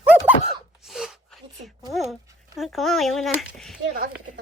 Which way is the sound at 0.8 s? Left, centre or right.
Centre.